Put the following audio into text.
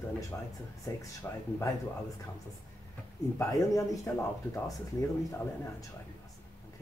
Eine Schweizer 6 schreiben, weil du alles kannst. Das ist in Bayern ja nicht erlaubt. Du darfst als Lehrer nicht alle eine einschreiben lassen.